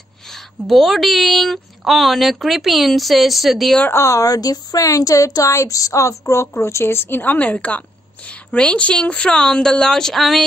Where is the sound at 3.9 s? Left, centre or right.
Left.